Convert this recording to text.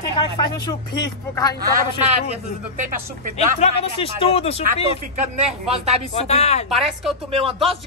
Tem cara que faz um chupisco pro cara em troca do x-tudo. Não tem pra chupir. Em troca do x-tudo, chupisco. Ah, tô ficando nervosa, tá me subindo. Parece que eu tomei uma dose de